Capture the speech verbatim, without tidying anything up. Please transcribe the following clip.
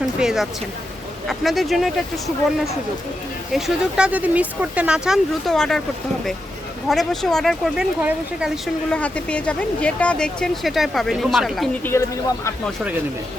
পেয়ে যাচ্ছেন। আপনাদের জন্য এটা একটা সুবর্ণ সুযোগ। এই সুযোগটা যদি মিস করতে না চান, দ্রুত অর্ডার করতে হবে। ঘরে বসে অর্ডার করবেন, ঘরে বসে কালেকশনগুলো হাতে পেয়ে যাবেন। যেটা দেখছেন সেটাই পাবেন ইনশাল্লাহ। মার্কেটিং নিতে গেলে মিনিমাম আট নয়শো টাকা নেবে।